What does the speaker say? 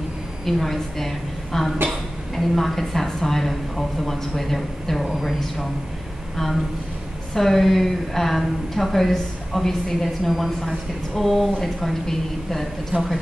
Inroads there, and in markets outside of the ones where they're already strong. So telcos, obviously there's no one size fits all. It's going to be the telco.